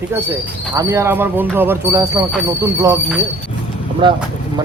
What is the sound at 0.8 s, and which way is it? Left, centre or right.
Speech, centre.